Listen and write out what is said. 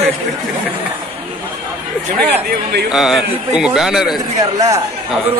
உங்க பேனர்.